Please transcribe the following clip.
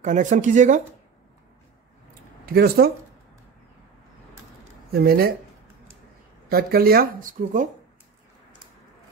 Connection कीजिएगा। ठीक है दोस्तों, ये मैंने टाइट कर लिया स्क्रू को।